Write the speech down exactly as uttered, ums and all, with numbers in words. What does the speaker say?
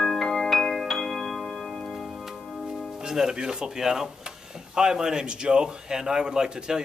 Isn't that a beautiful piano? Hi, my name's Joe, and I would like to tell you.